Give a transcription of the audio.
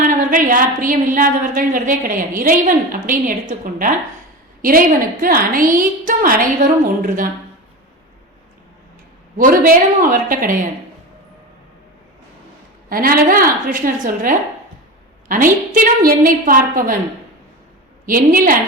பிரியமானவர்கள், யார் பிரியம் இல்லாதவர்கள்ங்கிறதே கிடையாது. இறைவன் அப்படின்னு எடுத்துக்கொண்டால் இறைவனுக்கு அனைத்தும் அனைவரும் ஒன்றுதான், ஒரு பேதமும் அவர்கிட்ட கிடையாது. அதனாலதான் கிருஷ்ணர் சொல்றார், அனைத்திலும் என்னை பார்ப்பவன், என்னில்.